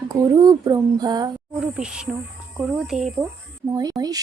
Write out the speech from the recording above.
Guru Brahma Guru Vishnu Gurudev Mahesh.